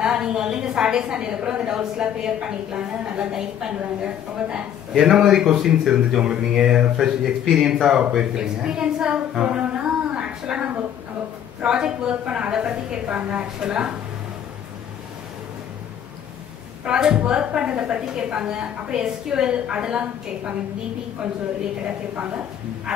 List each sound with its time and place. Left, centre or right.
0.0 s a woman's voice: centre
11.6 s a woman's voice: centre
13.0 s a woman's voice: right
16.8 s a woman's voice: centre
22.1 s speech: right
22.9 s a woman's voice: centre